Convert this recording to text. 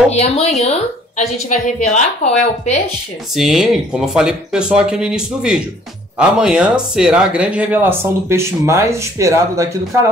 E amanhã a gente vai revelar qual é o peixe? Sim, como eu falei pro pessoal aqui no início do vídeo. Amanhã será a grande revelação do peixe mais esperado daqui do canal.